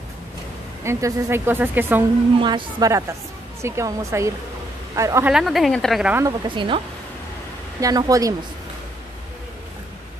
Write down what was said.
Entonces hay cosas que son más baratas. Así que vamos a ir. A ver, ojalá nos dejen entrar grabando porque si no, ya nos jodimos.